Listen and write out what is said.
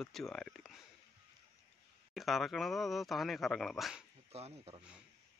കൊച്ചു ആരടി കറക്കണതോ അതോ താനേ കറങ്ങണതോ? താനേ കറങ്ങണം.